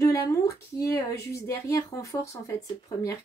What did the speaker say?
De l'amour qui est juste derrière renforce en fait cette première